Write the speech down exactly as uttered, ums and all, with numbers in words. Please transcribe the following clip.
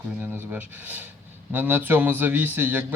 Не назвеш. На, на цьому завісі, якби.